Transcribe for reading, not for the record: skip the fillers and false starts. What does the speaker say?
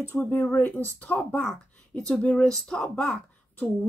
It will be reinstalled back. It will be restored back to.